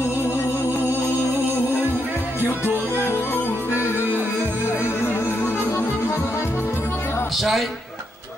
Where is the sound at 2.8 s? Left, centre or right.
Left.